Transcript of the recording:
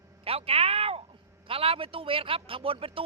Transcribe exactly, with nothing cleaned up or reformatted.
แก้วแก้วข้างล่างเป็นตู้เบสครับ ข้างบนเป็นตู้